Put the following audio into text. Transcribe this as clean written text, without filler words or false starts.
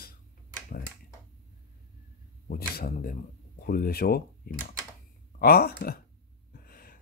はい。おじさんでも。これでしょ今。あ。